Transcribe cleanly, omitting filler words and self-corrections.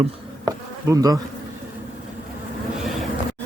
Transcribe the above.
Bunda.